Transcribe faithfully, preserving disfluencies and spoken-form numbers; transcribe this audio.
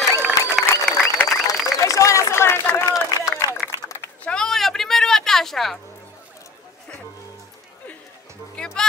Ellos van a ser los encargados del día de hoy. Llamamos la primera batalla. Que